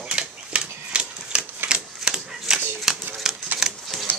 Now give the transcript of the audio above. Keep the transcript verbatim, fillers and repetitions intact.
Seven, eight, nine, ten, eleven.